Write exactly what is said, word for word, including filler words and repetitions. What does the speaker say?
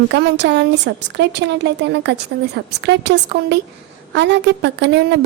ఇంకా మన ఛానల్ని సబ్స్క్రైబ్ చేయనట్లయితే ఖచ్చితంగా సబ్స్క్రైబ్ చేసుకోండి. అలాగే పక్కనే ఉన్న.